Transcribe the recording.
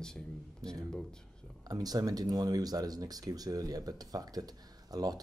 The same boat. So. I mean, Simon didn't want to use that as an excuse earlier, but the fact that a lot